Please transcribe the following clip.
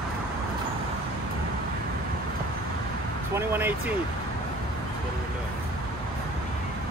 21-18. 21-9.